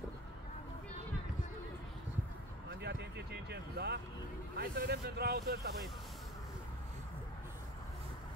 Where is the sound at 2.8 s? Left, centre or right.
Right.